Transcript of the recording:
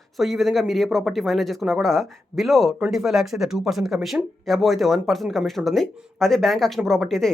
So ఈ విధంగా మీరు ఏ ప్రాపర్టీ ఫైనలైజ్ చేసుకున్నా కూడా బిలో 25 ల్యాక్స్ అయితే 2% కమిషన్, అబోవ్ అయితే 1% కమిషన్ ఉంటుంది. అదే bank auction property అయితే.